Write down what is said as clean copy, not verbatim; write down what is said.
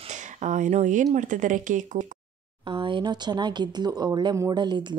ಏನೋ ಏನು ಮಾಡ್ತಿದ್ದಾರೆ ಕೇಕು, ಏನೋ ಚೆನ್ನಾಗಿದ್ಲು, ಒಳ್ಳೆ ಮೂಡಲ್ಲಿದ್ಲು.